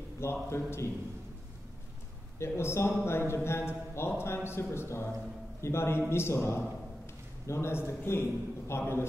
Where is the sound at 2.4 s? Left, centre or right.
Left.